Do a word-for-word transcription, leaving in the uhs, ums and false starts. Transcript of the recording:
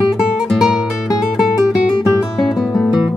(no speech)